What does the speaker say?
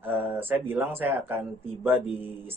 Saya bilang saya akan tiba di